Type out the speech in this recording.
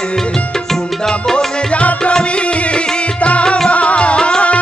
منڈا بولیا تعویذاں۔